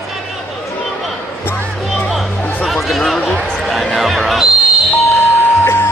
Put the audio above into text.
I'm so fucking nervous. I know, bro.